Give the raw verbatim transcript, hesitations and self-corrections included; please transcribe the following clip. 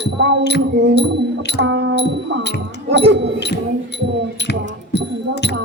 ใบหูเหมือนกับปลาหรือหมา เกินซ้ายเกินขวาเหมือนกับปลา